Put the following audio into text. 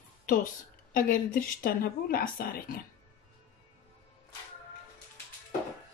تۆز ئەگەر درشتان هەبوو لە عەسارەکەن.